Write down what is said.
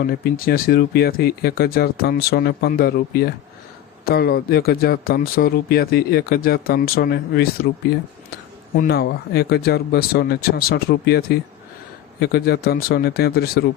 85 રૂપિયાથી 1315 રૂપિયા. તલોદ 1300 રૂપિયાથી 1320 રૂપિયા. ઉનાવા 1266 રૂપિયાથી 1333 રૂપિયા.